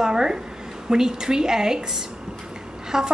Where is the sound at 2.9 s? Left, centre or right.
Centre.